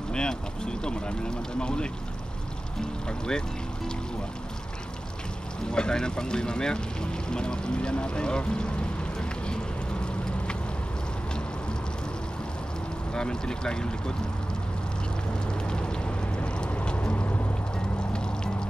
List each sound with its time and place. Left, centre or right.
0.1 s speech: left
3.1 s speech: centre
5.7 s speech: left
13.1 s speech: centre
15.7 s vehicle: left
16.9 s boat: left
18.1 s music: left